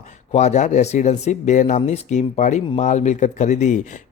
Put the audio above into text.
Khwaja residency 2 નામની scheme પાડી માલ મિલકત ખરીદી.